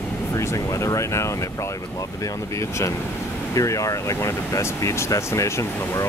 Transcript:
Freezing weather right now, and they probably would love to be on the beach. And here we are at like one of the best beach destinations in the world.